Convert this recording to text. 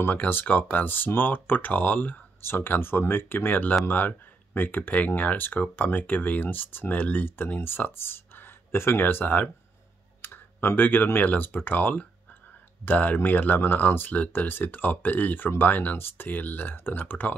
Man kan skapa en smart portal som kan få mycket medlemmar, mycket pengar, skapa mycket vinst med liten insats. Det fungerar så här. Man bygger en medlemsportal där medlemmarna ansluter sitt API från Binance till den här portalen.